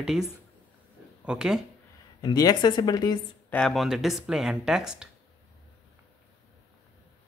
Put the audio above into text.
Okay, in the accessibilities, tab on the display and text.